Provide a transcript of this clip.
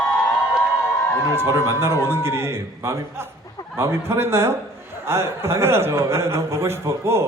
오늘 저를 만나러 오는 길이 마음이 편했나요? 아, 당연하죠. 왜냐면 너무 보고 싶었고.